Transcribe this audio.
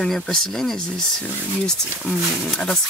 Поселение здесь есть.